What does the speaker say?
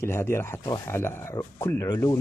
هذه راح تروح على كل علو.